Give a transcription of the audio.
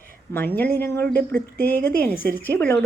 മഞ്ഞളിനങ്ങളുടെ പ്രത്യേകതയനുസരിച്ച് വിളവെടുപ്പ്.